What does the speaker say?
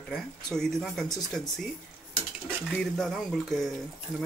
So இதுதான் consistency. இப்படி இருந்தால் தான் உங்களுக்கு இந்த மாதிரி.